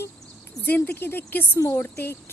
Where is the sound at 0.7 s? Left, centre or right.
Left.